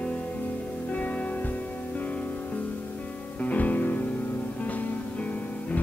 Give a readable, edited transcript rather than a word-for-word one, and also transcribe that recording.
(no speech)